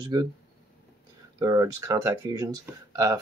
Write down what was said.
Is good. There are just contact fusions.